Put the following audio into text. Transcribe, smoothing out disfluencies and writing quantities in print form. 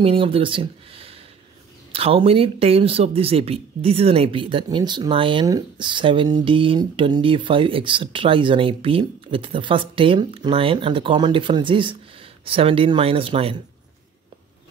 Meaning of the question? How many terms of this AP? This is an AP. That means 9, 17, 25, etc. is an AP with the first term 9 and the common difference is 17 minus 9.